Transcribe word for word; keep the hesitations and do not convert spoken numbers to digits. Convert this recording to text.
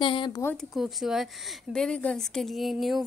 हैं बहुत ही खूबसूरत बेबी गर्ल्स के लिए न्यू।